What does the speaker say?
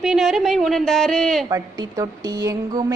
அருமை உணர்ந்தாரு. பட்டி தொட்டி எங்குமே.